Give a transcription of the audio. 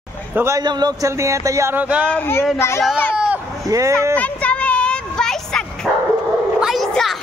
तो गाइस हम लोग चल दिए हैं तैयार होकर। ये नायरा, ये पैसा।